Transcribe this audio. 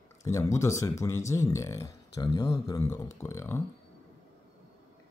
그냥 묻었을 뿐이지, 예, 전혀 그런 거 없고요.